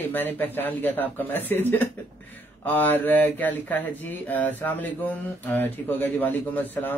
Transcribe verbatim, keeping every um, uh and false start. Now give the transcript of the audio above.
मैंने पहचान लिया था आपका मैसेज। और क्या लिखा है जी, अस्सलाम वालेकुम। ठीक हो गया जी, वालेकुम अस्सलाम।